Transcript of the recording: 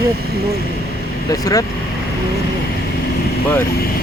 दशरथ. बर.